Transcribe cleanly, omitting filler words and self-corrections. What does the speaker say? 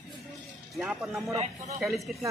यहाँ पर number of tallies कितना?